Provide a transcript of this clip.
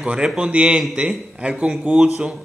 Correspondiente al concurso.